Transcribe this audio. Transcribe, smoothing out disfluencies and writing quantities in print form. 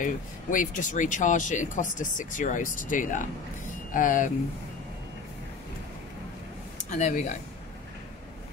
We've just recharged it. It cost us €6 to do that. And there we go.